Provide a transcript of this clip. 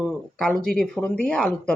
কালো জিরে ফোড়ন দিয়ে আলুর।